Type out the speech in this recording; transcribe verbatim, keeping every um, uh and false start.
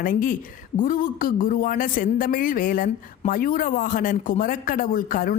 வணங்கி குருவுக்கு குருவான செந்தமிழ் வேலன் மயூரவாகனன் குமரக்கடவுள் கருணை.